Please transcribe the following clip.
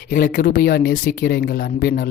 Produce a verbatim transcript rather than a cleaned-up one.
எங்களை கிருபையா நேசிக்கிற எங்கள் அன்பின் நல்ல.